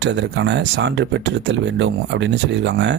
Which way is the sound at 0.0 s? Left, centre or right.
Right.